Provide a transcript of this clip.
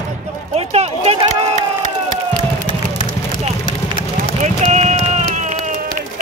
おいった、いったいった。いった。